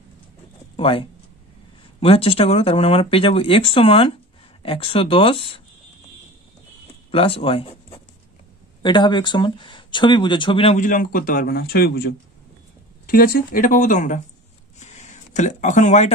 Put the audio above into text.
Y. বোঝার চেষ্টা করো। তার মানে আমরা পেয়ে যাবো এক্স সমান 110 প্লাস ওয়াই, এটা হবে এক্স সমান। ছবি বুঝো, ছবি না বুঝলে অঙ্ক করতে পারবে না, ছবি বুঝো, ঠিক আছে? এটা পাবো তো আমরা। তাহলে এখন ওয়াইটা।